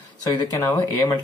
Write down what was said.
So ಇದಕ್ಕೆ ನಾವು A.